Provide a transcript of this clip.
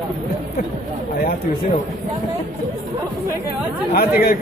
Ai, altri, sì. Altri che.